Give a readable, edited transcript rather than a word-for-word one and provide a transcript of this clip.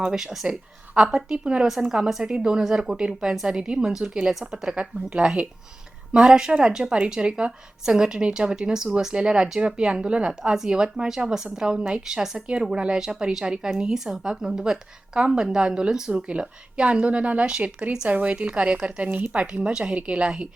समावेश असेल. आपत्ती पुनर्वसन कामासाठी 2000 कोटी रुपयांचा निधी मंजूर केल्याचं पत्रकात म्हटलं आहे. महाराष्ट्र राज्य परिचारिका संघटनेच्या वतीनं सुरू असलेल्या राज्यव्यापी आंदोलनात आज यवतमाळच्या वसंतराव नाईक शासकीय रुग्णालयाच्या परिचारिकांनीही सहभाग नोंदवत काम बंद आंदोलन सुरू केलं. या आंदोलनाला शेतकरी चळवळीतील कार्यकर्त्यांनीही पाठिंबा जाहीर केला आहे.